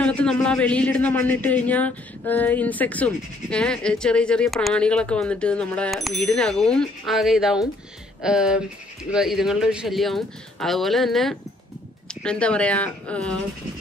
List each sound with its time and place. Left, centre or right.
0.0 s a man's voice: centre